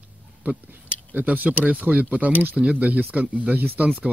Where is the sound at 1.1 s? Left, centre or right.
Right.